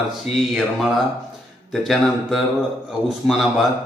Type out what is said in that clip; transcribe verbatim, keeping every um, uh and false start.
बार्शी, येरमाळा, त्याच्यानंतर उस्मानाबाद.